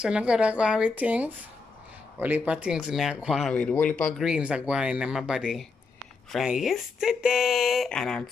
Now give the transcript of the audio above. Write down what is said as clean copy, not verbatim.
So now gotta go on with things. Whole heap of things me I go on with. Whole heap of greens I go on in my body from yesterday, and I'm